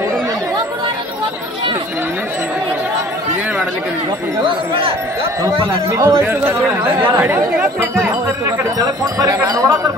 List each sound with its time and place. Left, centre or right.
5.9 s speech: right
8.7 s speech: right